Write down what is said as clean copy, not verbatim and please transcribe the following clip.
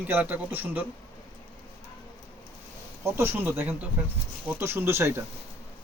কালারটা কত সুন্দর, কত সুন্দর দেখেন তো ফ্রেন্ডস, কত সুন্দর শাড়িটা।